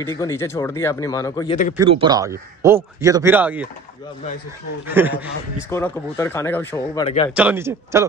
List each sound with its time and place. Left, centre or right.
0.0 s speech: centre
1.8 s speech: centre
4.8 s a man's voice: centre
5.7 s speech: centre